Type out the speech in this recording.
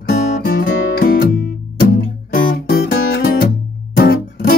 (no speech)